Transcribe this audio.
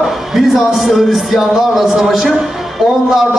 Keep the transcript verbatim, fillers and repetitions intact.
Bizanslı Hristiyanlarla savaşıp onlardan